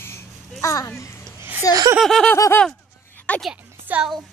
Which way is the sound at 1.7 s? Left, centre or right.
Left.